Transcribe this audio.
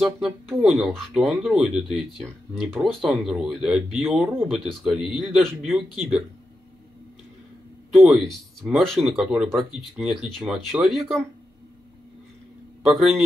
Внезапно понял, что андроиды-то эти не просто андроиды, а биороботы скорее, или даже биокибер. То есть машина, которая практически неотличима от человека, по крайней